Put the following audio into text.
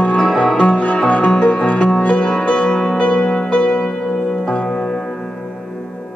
(no speech)